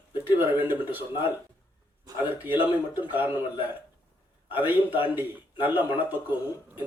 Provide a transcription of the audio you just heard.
வெற்றி பெற வேண்டும் என்று சொன்னால் அதற்கு இளமை மட்டும் காரணம் அல்ல, அதையும் தாண்டி நல்ல மனப்பக்குவமும்.